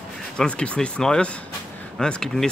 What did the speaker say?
Sonst gibt es nichts Neues. Es gibt